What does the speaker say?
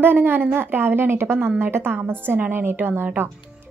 അതുകൊണ്ട് തന്നെ ഞാനിന്ന് രാവിലെ എണീറ്റപ്പോൾ നന്നായിട്ട് താമസിച്ച് തന്നെയാണ് എണീറ്റ് വന്നത് കേട്ടോ.